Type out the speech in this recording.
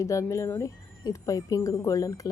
ಇದಾದಮೇಲೆ ನೋಡಿ, ಇದು piping golden colour.